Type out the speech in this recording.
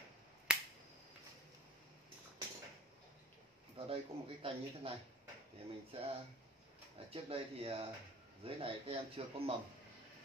Và đây có một cái cành như thế này thì mình sẽ, trước đây thì dưới này các em chưa có mầm.